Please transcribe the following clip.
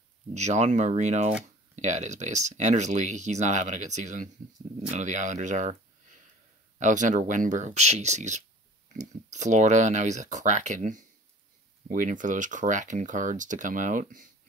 John Marino. Yeah, it is base. Anders Lee, he's not having a good season. None of the Islanders are. Alexander Wenberg, jeez, he's Florida, and now he's a Kraken. Waiting for those Kraken cards to come out.